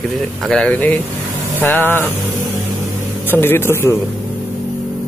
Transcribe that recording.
Akhir-akhir ini saya sendiri terus, bro.